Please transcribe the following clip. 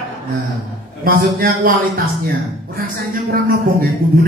Nah, maksudnya kualitasnya. Rasanya kurang nopo nggih, bumbune.